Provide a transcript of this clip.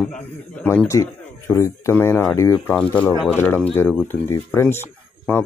మంచి సురక్షితమైన అడవి ప్రాంతాల్లో వదలడం జరుగుతుంది. ఫ్రెండ్స్, మా.